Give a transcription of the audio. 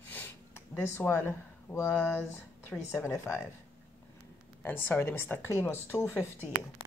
This one was $3.75. And sorry, the Mr. Clean was $2.15.